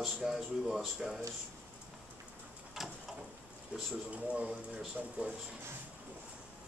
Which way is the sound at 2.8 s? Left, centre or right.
Centre.